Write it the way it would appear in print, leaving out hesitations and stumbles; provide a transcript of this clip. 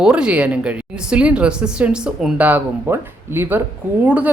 ചെയ്യാനും കഴിയും. Insulin resistance ഉണ്ടാകുമ്പോൾ ലിവർ കൂടുതൽ